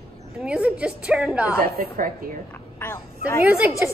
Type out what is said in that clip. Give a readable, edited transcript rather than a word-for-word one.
The music just turned off. Is that the correct ear? The music just